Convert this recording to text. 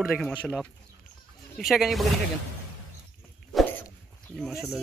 देखें माशाल्लाह आप ये बकरी शकें माशाल्लाह।